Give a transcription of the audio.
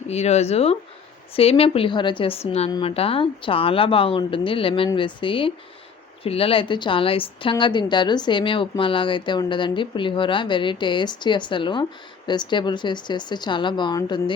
ఈరోజు సేమియా పులిహోర చేస్తున్నాను అనమాట. చాలా బాగుంటుంది. లెమన్ వేసి పిల్లలు అయితే చాలా ఇష్టంగా తింటారు. సేమియా ఉప్మా లాగా అయితే ఉండదండి పులిహోర, వెరీ టేస్టీ. అసలు వెజిటేబుల్స్ వేసి చేస్తే చాలా బాగుంటుంది.